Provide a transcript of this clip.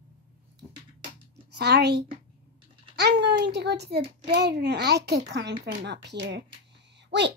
Sorry. I'm going to go to the bedroom. I could climb from up here. Wait,